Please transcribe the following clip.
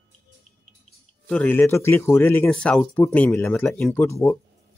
तो रिले तो क्लिक हो रही है लेकिन इससे आउटपुट नहीं मिल रहा, मतलब इनपुट वो।